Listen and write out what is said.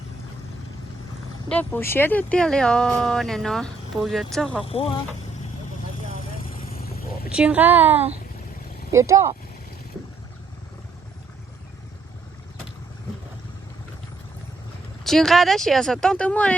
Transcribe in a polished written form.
Dej puv siab tiag tiag li os, nim no puv yuav txog qhov qub. Tsis nqa, yuav roj. Tsis nqa tab sis xov tooj twb muaj.